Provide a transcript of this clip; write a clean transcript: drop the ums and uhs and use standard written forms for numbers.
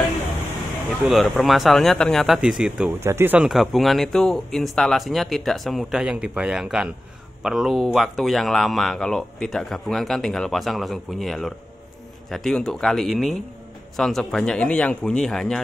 Itu lur, permasalahannya ternyata di situ. Jadi sound gabungan itu instalasinya tidak semudah yang dibayangkan. Perlu waktu yang lama. Kalau tidak gabungan kan tinggal pasang langsung bunyi ya lur. Jadi untuk kali ini sound sebanyak ini yang bunyi hanya